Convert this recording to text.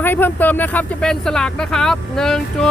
ให้เพิ่มเติมนะครับจะเป็นสลักนะครับ